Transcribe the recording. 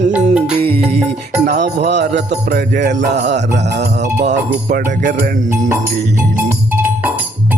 నా భారత ప్రజలారా బాగుపడగరండి.